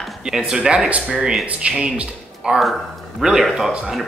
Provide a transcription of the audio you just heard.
And so that experience changed our thoughts 100%.